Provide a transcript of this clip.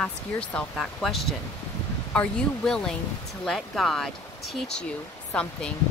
Ask yourself that question. Are you willing to let God teach you something